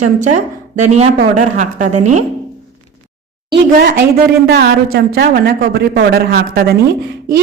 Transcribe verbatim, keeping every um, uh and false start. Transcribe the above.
ಚಮಚ ಧನಿಯಾ ಪೌಡರ್ ಹಾಕ್ತಾ ಇದೀನಿ. ಈಗ ಐದರಿಂದ ಆರು ಚಮಚ ಒಣ ಕೊಬ್ಬರಿ ಪೌಡರ್ ಹಾಕ್ತದನಿ. ಈ.